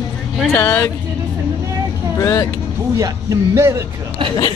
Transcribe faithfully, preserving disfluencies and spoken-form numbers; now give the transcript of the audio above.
Tug. Brooke. Booyah, America.